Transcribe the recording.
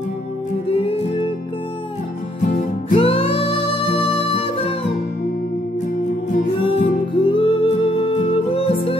어딜까? 가다 보면 그곳에.